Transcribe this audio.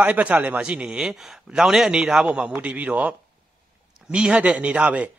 အဲ့ပတ်ချာလည်မှာရှိနေရင်လောင်တဲ့အနေအထားပေါ်မှာမူတည်ပြီးတော့မီးဟပ်တဲ့အနေအထားပဲ။